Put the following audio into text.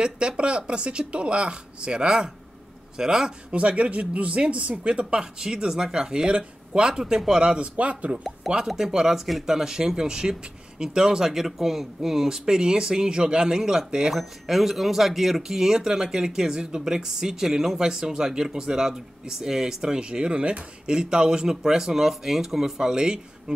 Até para ser titular. Será? Será? Um zagueiro de 250 partidas na carreira, 4 temporadas, quatro temporadas que ele tá na Championship. Então, é um zagueiro com experiência em jogar na Inglaterra. É um zagueiro que entra naquele quesito do Brexit. Ele não vai ser um zagueiro considerado estrangeiro, né? Ele tá hoje no Preston North End, como eu falei.